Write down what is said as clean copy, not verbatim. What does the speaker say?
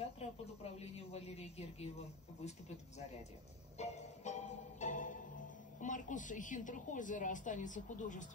Театра под управлением Валерия Гергиева выступит в «Заряде». Маркус Хинтерхойзер останется художественным.